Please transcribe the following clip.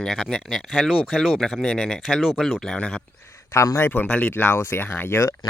เนี่ยครับเนี่ยแค่รูปนะครับเนี่ยแค่รูปก็หลุดแล้วนะครับทำให้ผลผลิตเราเสียหายเยอะ